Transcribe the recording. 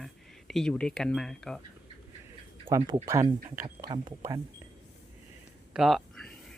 ที่อยู่ด้วยกันมาก็ ความผูกพันนะครับ ความผูกพัน ก็